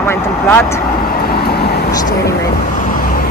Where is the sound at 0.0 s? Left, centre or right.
Centre.